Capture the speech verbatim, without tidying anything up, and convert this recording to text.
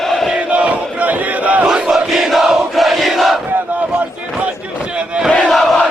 Спокійна Україна! Будь спокійна Україна! Ми на варті батьківщини! Ми на